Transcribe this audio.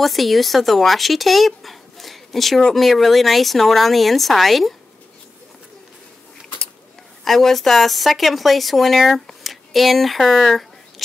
With the use of the washi tape, and she wrote me a really nice note on the inside. I was the second place winner in her